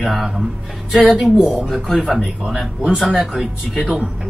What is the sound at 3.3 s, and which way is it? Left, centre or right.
Speech, centre.